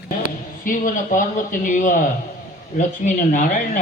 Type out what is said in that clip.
શિવ અને પાર્વતીનો વિવાહ લક્ષ્મી અને નારાયણના.